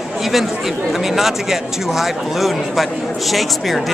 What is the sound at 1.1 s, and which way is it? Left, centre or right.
Speech, centre.